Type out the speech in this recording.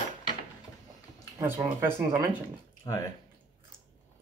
That's one of the first things I mentioned. Oh, yeah.